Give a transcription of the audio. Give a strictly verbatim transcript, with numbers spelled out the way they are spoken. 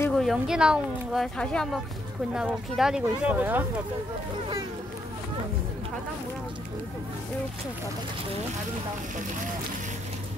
그리고 연기 나온 걸 다시 한번 본다고 기다리고 있어요. 바닥 모양도 이렇게 바닥도 아름다운 거죠.